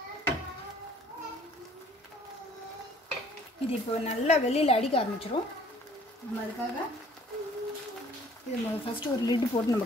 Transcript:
இது இப்போ நல்லா வெளியில் அடிக்க ஆரம்பிச்சிடும். நம்ம அதுக்காக இது ஃபஸ்ட்டு ஒரு லிட்டு போட்டு நம்ம